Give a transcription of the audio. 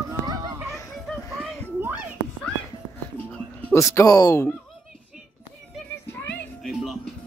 Let's go. Hey, block.